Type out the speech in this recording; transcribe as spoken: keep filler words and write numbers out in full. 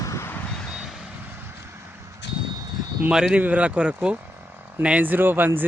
మరిన్ని వివరాల కొరకు nine zero one.